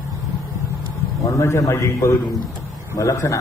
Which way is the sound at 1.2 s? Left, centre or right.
Left.